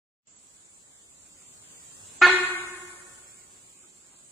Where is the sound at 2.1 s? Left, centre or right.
Centre.